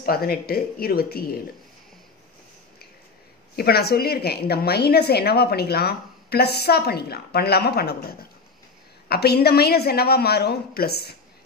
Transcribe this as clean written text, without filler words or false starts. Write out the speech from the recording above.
18, 27. இப்போ நான் சொல்லியிருக்கேன், இந்த மைனஸ் என்னவா பண்ணிக்கலாம்? ப்ளஸ்ஸாக பண்ணிக்கலாம். பண்ணலாமா பண்ணக்கூடாதா? அப்போ இந்த மைனஸ் என்னவா மாறும்? ப்ளஸ்.